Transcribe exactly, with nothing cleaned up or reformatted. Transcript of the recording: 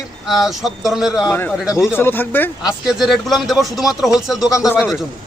আহ, সব ধরনের মানে হোলসেলও রেট আমি দিতে পারবো। থাকবে। আজকে যে রেটগুলো আমি দেবো শুধুমাত্র হোলসেল দোকানদার ভাইদের জন্য।